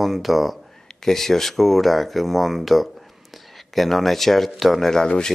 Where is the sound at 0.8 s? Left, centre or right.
Centre.